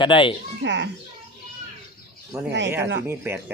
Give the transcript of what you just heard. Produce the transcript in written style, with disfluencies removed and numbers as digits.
ก็ได้ ค่ะ บ่แน่เด้ อาจสิมี 8 ก